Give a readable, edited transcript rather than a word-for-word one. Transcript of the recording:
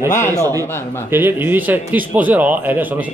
La mano, che gli dice ti sposerò, e adesso non